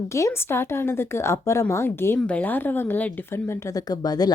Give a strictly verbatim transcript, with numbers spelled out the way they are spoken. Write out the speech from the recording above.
Game start ஆனதுக்கு அப்புறமா game விளையாடுறவங்களை defend பண்றதுக்கு பதிலாக.